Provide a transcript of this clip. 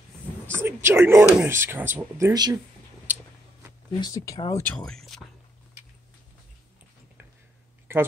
It's like ginormous, Cosmo. There's the cow toy. Cosmo.